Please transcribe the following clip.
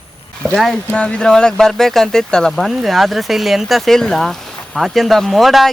Guys, ನಾವು ಇದ್ರ ಒಳಗೆ ಬರ್ಬೇಕಂತ ಇತ್ತಲ್ಲ, ಬಂದ್ವಿ. ಆದ್ರೆ ಸಹ ಇಲ್ಲಿ ಎಂತ ಸಹ ಇಲ್ಲ. ಆಚೆಯಿಂದ ಮೋಡ.